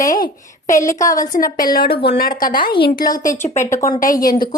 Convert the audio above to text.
పెళ్లి కావాల్సిన పిల్లోడు ఉన్నాడు కదా, ఇంట్లోకి తెచ్చి పెట్టుకుంటే ఎందుకు?